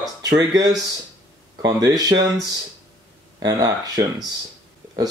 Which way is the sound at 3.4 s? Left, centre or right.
Centre.